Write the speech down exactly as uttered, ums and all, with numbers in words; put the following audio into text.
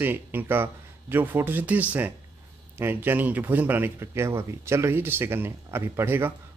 इनका जो फोटोसिंथेसिस है, यानी जो भोजन बनाने की प्रक्रिया है, वो अभी चल रही है, जिससे गन्ने अभी बढ़ेगा।